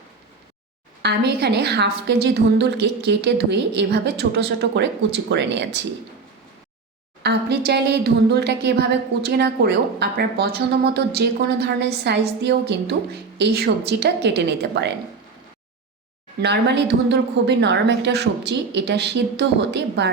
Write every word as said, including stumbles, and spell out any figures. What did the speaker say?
আমি এখানে half KG ধুন্দুলকে কেটে ধুয়ে এভাবে ছোট ছোট করে কুচি করে নিয়েছি। আপনি চাইলে এই ধুন্দুলটাকে এভাবে কুচি না করেও আপনার পছন্দ মতো যে কোনো ধরনের সাইজ দিয়েও কিন্তু এই সবজিটা কেটে নিতে পারেন। নর্মালি ধুন্দুল খুবই নরম একটা সবজি, এটা সিদ্ধ হতে বা।